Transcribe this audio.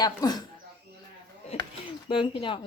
บ เบิ่งพี่น้อง